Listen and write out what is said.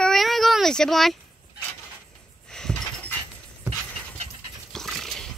Are we gonna go on the zip line?